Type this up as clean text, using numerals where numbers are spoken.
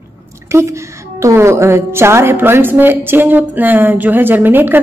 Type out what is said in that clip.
ठीक, तो 4 हैप्लॉइड्स में चेंज जो है जर्मिनेट।